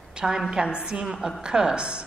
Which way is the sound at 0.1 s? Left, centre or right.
Centre.